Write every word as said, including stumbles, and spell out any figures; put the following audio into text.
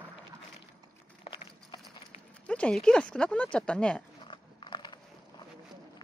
むーちゃん、雪が少なくなっちゃったね。